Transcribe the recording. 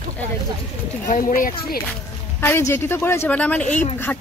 তুই ভয়ে মরে যাচ্ছিলি। আরে জেটি তো করেছে, বাট আমার এই ঘাট।